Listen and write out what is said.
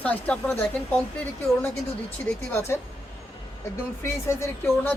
সাইজটা আপনারা দেখেন, কমপ্লিট একটি ওড়না কিন্তু দিচ্ছি, দেখতেই পাচ্ছেন একদম ফ্রি সাইজের একটি ওড়না।